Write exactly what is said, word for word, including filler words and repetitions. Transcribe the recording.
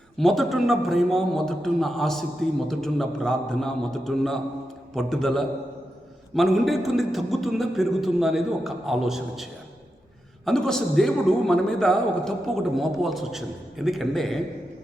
మొదటున్న ప్రేమ, మొదటున్న ఆసక్తి, మొదటున్న ప్రార్థన, మొదటున్న పట్టుదల మనం ఉండే కొన్ని తగ్గుతుందా పెరుగుతుందా అనేది ఒక ఆలోచన చేయాలి. అందుకోసం దేవుడు మన మీద ఒక తప్పు ఒకటి మోపవలసి వచ్చింది. ఎందుకంటే